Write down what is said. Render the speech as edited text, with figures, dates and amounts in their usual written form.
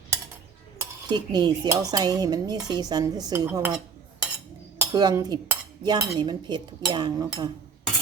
พริกนี่สิเอาใส่ให้มันมีสีสันซื่อๆเพราะว่า เครื่องที่ยำนี่มันเผ็ดทุกอย่างเนาะค่ะ